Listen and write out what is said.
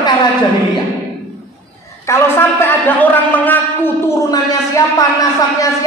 Perkara jahiliyah. Kalau sampai ada orang mengaku turunannya siapa, nasabnya siapa,